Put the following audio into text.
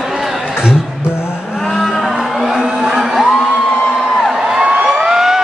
Goodbye.